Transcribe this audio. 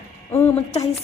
เออ มันใจ